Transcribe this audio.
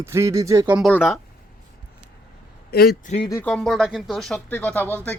3D যে কম্বলটা, এই 3D কম্বলটা কিন্তু সত্যি কথা বলতে।